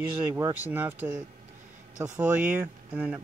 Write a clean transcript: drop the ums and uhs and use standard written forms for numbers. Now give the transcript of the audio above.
Usually works enough to fool you, and then it